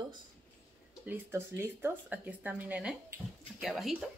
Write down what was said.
Listos, listos. Aquí está mi nene, aquí abajito.